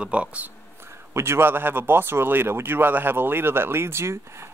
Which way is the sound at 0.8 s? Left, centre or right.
Right.